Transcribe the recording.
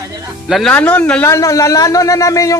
Lanlanon na namin yung